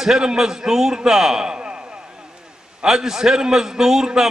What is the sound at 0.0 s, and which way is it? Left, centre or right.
A man's voice, centre.